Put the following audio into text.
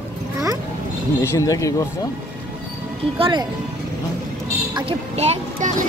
হ্যাঁ, মেশিন দিয়ে কি করছো? কি করে? আচ্ছা, ব্যাগ।